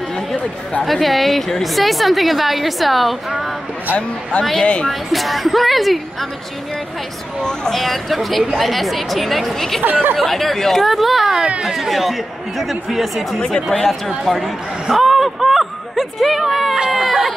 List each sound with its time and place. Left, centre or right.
0.8 s a woman's voice: centre
4.6 s a woman's voice: left
4.8 s a woman's voice: centre
7.7 s a woman's voice: centre
14.9 s a sound: centre
16.9 s a woman's voice: centre